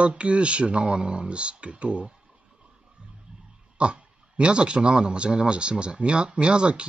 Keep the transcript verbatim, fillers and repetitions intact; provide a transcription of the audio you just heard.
北九州、長野なんですけど、あ、宮崎と長野間違えてました。すいません。宮、宮崎。